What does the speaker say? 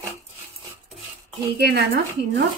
ಹೀಗೆ ನಾನು ಇನ್ನು.